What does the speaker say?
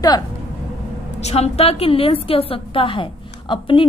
क्षमता के लेंस की आवश्यकता है। अपनी।